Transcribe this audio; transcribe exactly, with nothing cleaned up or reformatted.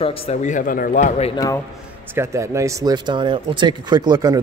Trucks that we have on our lot right now. It's got that nice lift on it. We'll take a quick look under